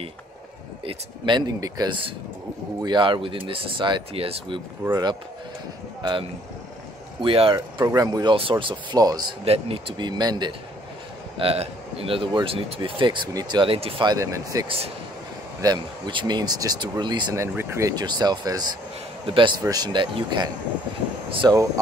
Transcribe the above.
It's mending because who we are within this society as we brought up, we are programmed with all sorts of flaws that need to be mended. In other words, need to be fixed. We need to identify them and fix them, which means just to release and then recreate yourself as the best version that you can. So.